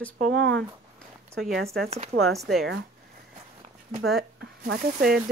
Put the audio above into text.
Just pull on. So yes, that's a plus there. But like I said,